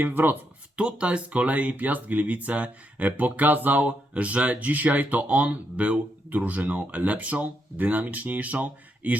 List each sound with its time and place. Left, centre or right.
0.0 s speech: right
0.8 s speech: right